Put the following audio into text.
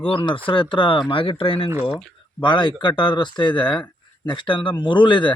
Nursery ಹತ್ರ ಮಾಗಿ training ಭಾಳ ಇಕ್ಕಟ್ಟಾದ ರಸ್ತೆ ಇದೆ. ನೆಕ್ಸ್ಟ್ ಅಂದ್ರೆ ಮುರುಳಿದೆ.